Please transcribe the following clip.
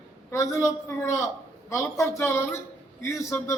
ప్రజలందరూ కూడా బలపరచాలని ఈ సందర్భంగా.